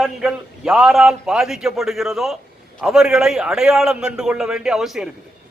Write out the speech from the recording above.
நலன்கள் யாரால் பாதிக்கப்படுகிறதோ அவர்களை அடையாளம் கண்டு கொள்ள வேண்டிய அவசியம் இருக்குது.